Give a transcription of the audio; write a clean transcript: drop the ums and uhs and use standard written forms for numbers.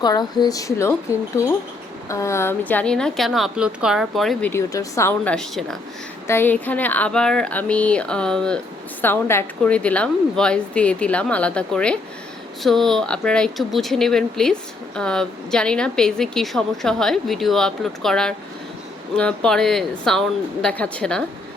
করা হয়েছিল, কিন্তু আমি জানি না কেন আপলোড করার পরে ভিডিওটার সাউন্ড আসছে না। তাই এখানে আবার আমি সাউন্ড অ্যাড করে দিলাম, ভয়েস দিয়ে দিলাম আলাদা করে। সো আপনারা একটু বুঝে নেবেন প্লিজ। জানি না পেজে কী সমস্যা হয়, ভিডিও আপলোড করার পরে সাউন্ড দেখাচ্ছে না।